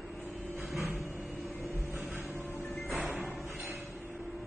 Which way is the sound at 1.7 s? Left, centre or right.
Right.